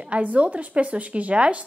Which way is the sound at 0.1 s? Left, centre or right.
Right.